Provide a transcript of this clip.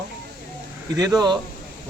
ఇదేదో.